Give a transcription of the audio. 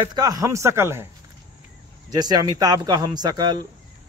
का हम शकल है, जैसे अमिताभ का हम शकल,